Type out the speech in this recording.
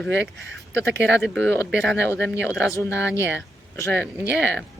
To takie rady były odbierane ode mnie od razu na nie, że nie.